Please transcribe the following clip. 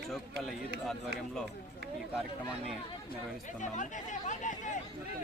చౌక్పల్లె youth ఆధ్వర్యంలో ఈ కార్యక్రమాన్ని నిర్వహిస్తున్నాము.